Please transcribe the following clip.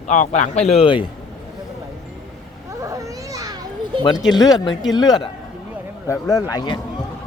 ออกหลังไปเลย เหมือนกินเลือดเหมือนกินเลือดอ่ะ แบบเลือดไหลเงี้ย